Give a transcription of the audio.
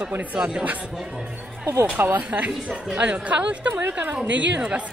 そこに座ってます。ほぼ買わない。あ、でも買う人もいるかな。値切るのが好。